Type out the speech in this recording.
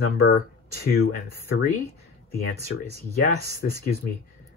Number 2 and 3. The answer is yes. This gives me